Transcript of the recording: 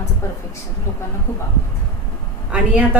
माझं परफेक्शन लोकांना खूप आवडतं. आणि आता.